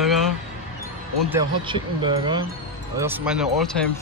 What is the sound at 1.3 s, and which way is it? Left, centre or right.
Speech, centre.